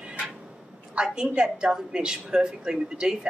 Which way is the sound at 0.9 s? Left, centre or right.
Centre.